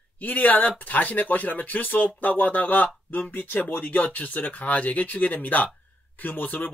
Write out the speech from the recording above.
이리아는 자신의 것이라면 줄 수 없다고 하다가 눈빛에 못 이겨 주스를 강아지에게 주게 됩니다. 그 모습을